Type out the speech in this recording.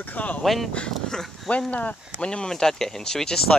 When your mum and dad get here, should we just like